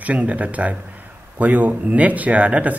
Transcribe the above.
String data type. Kwa hiyo nature ya data.